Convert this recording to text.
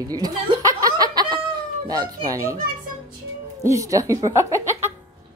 That's funny. You still rubbing?